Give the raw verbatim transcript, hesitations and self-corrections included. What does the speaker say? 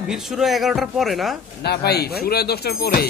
ভিড় শুরু হয় এগারোটার পরে না? না ভাই, শুরু হয় দশটার পরে।